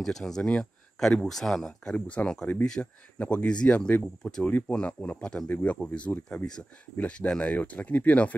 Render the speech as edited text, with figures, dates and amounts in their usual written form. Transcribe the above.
Nje Tanzania, karibu sana, karibu sana, ukaribisha na kuagizia mbegu popote ulipo, na unapata mbegu yako vizuri kabisa bila shida na yoyote. Lakini pia na